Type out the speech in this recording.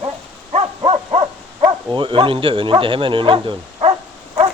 O önünde, önünde, hemen önünde onun.